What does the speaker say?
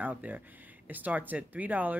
Out there. It starts at $3.